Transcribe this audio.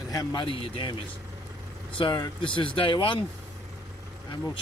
And how muddy your dam is. So this is day one, and we'll